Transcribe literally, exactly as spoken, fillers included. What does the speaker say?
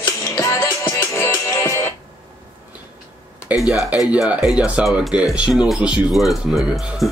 Ella, ella, ella sabe que she knows what she's worth, nigga.